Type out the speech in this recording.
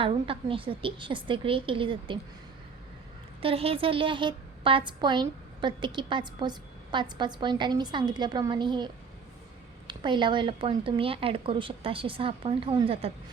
काढून टाकण्यासाठी शस्त्रक्रिया केली जाते. तर हे झाले आहेत 5 पॉईंट, प्रत्येकी 5 5 5 5 पॉईंट आणि मी सांगितल्याप्रमाणे हे पहिला पहिला पॉईंट तुम्ही ॲड करू शकता, असे 6 पॉईंट होऊन जातात.